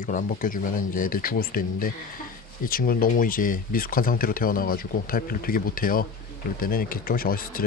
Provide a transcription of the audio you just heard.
이걸 안 벗겨주면 이제 애들 죽을 수도 있는데 이 친구는 너무 이제 미숙한 상태로 태어나가지고 탈피를 되게 못해요. 이럴 때는 이렇게 조금씩 어시스트를.